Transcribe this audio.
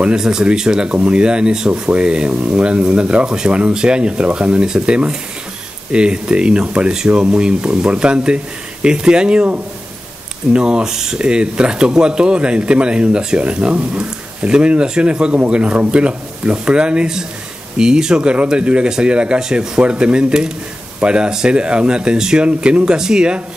Ponerse al servicio de la comunidad, en eso fue un gran trabajo. Llevan 11 años trabajando en ese tema, y nos pareció muy importante. Este año nos trastocó a todos el tema de las inundaciones, ¿no? El tema de inundaciones fue como que nos rompió los planes y hizo que Rotary tuviera que salir a la calle fuertemente para hacer una atención que nunca hacía.